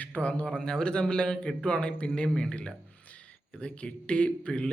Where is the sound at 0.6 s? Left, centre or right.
Left.